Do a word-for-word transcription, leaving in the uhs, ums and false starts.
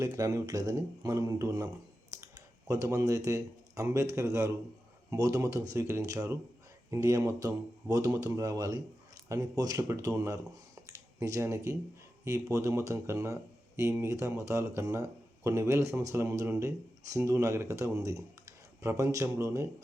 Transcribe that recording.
రానివ్వట్లేదని మనం వింటూ ఉన్నాం. కొంతమంది అయితే అంబేద్కర్ గారు బౌద్ధ మతం స్వీకరించారు, ఇండియా మొత్తం బౌద్ధ మతం రావాలి అని పోస్టులు పెడుతూ ఉన్నారు. నిజానికి ఈ బౌద్ధ మతం కన్నా, ఈ మిగతా మతాల కన్నా కొన్ని వేల సంవత్సరాల ముందు నుండే సింధు నాగరికత ఉంది. ప్రపంచంలోనే.